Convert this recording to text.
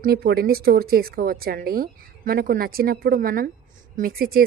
పొడిని స్టోర్ చేసుకోవచ్చండి. మనకు నచ్చినప్పుడు మనం మిక్సీ.